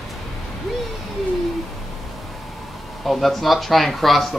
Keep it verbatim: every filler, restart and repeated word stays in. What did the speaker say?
Whee! Oh, let's not try and cross the